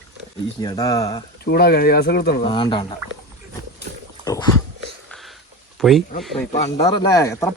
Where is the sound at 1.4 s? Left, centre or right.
Left.